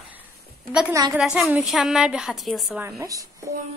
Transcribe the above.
Bakın arkadaşlar, mükemmel bir Hot Wheels'ı varmış.